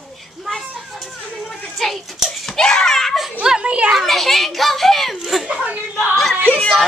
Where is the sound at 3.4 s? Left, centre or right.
Centre.